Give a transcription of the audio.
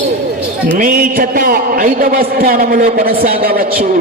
మీ జత 5వ స్థానములో కొనసాగవచ్చు.